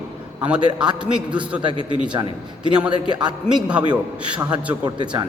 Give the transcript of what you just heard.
আমাদের আত্মিক দুস্থতাকে তিনি জানেন। তিনি আমাদেরকে আত্মিকভাবেও সাহায্য করতে চান।